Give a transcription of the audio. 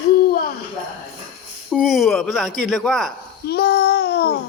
วัว วัวภาษาอังกฤษเรียกว่า มอ